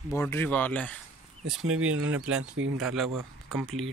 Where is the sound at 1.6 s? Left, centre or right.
Right.